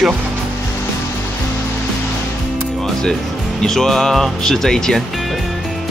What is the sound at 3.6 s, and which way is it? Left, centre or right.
Speech, centre.